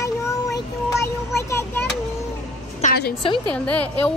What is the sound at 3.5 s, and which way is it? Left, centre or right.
Speech, centre.